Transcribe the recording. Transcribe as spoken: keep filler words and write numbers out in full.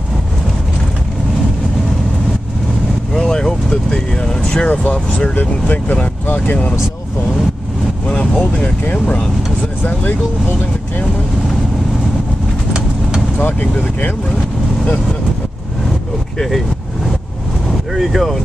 Well, I hope that the uh, sheriff officer didn't think that I'm talking on a cell phone when I'm holding a camera. Is, is that legal, holding the camera? Talking to the camera? Okay. There you go.